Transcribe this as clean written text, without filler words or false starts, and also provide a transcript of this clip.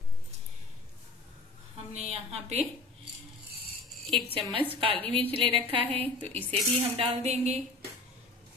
हमने यहाँ पे 1 चम्मच काली मिर्च ले रखा है, तो इसे भी हम डाल देंगे।